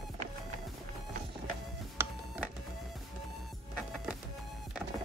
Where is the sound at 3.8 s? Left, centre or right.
Centre.